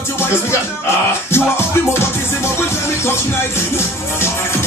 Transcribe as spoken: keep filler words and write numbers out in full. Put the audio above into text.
Because we got ah. You are up him up and kiss him up when time it touch night.